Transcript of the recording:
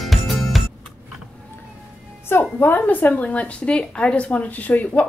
So while I'm assembling lunch today, I just wanted to show you what